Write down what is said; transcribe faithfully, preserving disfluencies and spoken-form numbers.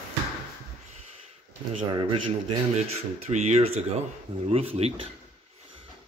There's our original damage from three years ago when the roof leaked.